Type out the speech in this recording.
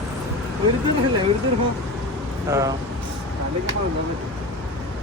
ഒരു ദിർഹല്ലേ, ഒരു ദിർഹം. ആ. അല്ലെങ്കിൽ പറ്റും.